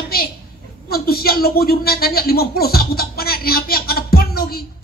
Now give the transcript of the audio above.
HP. Mantu siallo bujuru' na nia' 50 sa'bu tappa nai' ri HP-a kana ponnoki.